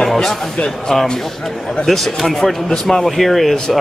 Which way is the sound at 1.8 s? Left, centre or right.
Centre.